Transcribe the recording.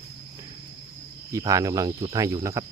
พี่พานกำลังจุดให้อยู่นะครับ